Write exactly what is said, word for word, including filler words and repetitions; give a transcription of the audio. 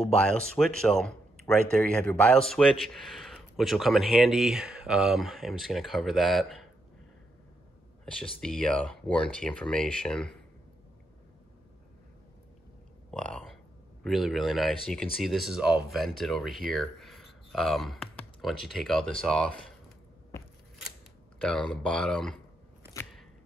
BIOS switch. So right there you have your BIOS switch, which will come in handy. Um, I'm just gonna cover that. That's just the uh, warranty information. Wow, really, really nice. You can see this is all vented over here. Um, once you take all this off, down on the bottom.